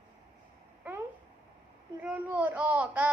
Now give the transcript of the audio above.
เอ้าโดนโหวตออกอะ